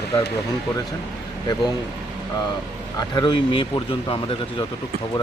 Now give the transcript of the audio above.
সরকার গ্রহণ করেছেন এবং 18ই মে পর্যন্ত আমাদের কাছে যতটুকু খবর।